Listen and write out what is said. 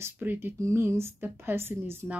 Spirit, it means the person is now.